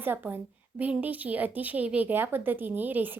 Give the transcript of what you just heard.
आज आपण भेंडीची अतिशय वेगळ्या पद्धतीने रेसिपी.